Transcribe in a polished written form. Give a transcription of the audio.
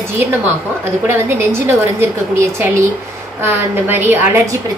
ஜீரணமாகும். அது கூட வந்து நெஞ்சில் உறைஞ்சிருக்கக்கூடிய சளி, இந்த மாதிரி அலர்ஜி.